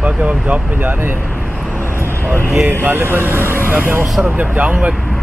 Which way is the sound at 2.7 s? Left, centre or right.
Right.